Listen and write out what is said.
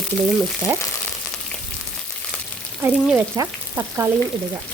വേപ്പിലയും ഇട്ട് അരിഞ്ഞു വെച്ച തക്കാളിയും ഇടുക.